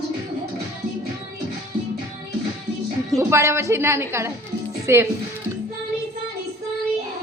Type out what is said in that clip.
ઉપાડ્યા પછી ના નીકળે. સેફ.